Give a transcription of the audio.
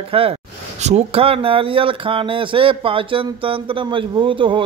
है। सूखा नारियल खाने से पाचन तंत्र मजबूत हो।